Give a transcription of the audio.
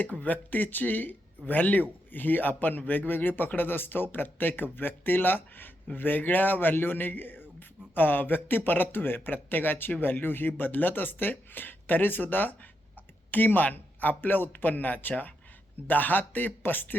व्यक्तीची व्हॅल्यू ही आपण वेगवेगळी पकडत असतो. प्रत्येक व्यक्तीला वेगळ्या व्हॅल्यूने, व्यक्तिपरत्वे प्रत्येकाची व्हॅल्यू ही बदलत असते. तरीसुद्धा किमान आपल्या उत्पन्नाच्या 10 ते 35.